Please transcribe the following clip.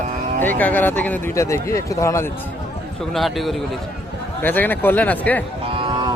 এই কাকার হাতে কিন্তু দুইটা দেখি, একটু ধারণা দিচ্ছি শুকনো হাড্ডি গরুগুলির। বেচা কেনা করলেন আজকে?